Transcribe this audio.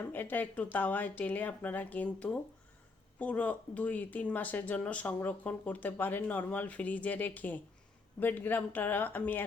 এটা একটু তাওয়ায় টেলে আপনারা কিন্তু পুরো 2-3 মাসের জন্য সংরক্ষণ করতে পারেন নর্মাল ফ্রিজে রেখে। বেডগ্রামটা আমি।